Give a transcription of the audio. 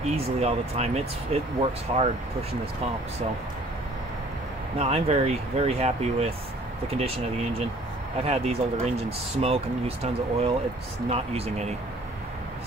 Easily all the time. It works hard pushing this pump. So now I'm very, very happy with the condition of the engine. I've had these older engines smoke and use tons of oil. It's not using any.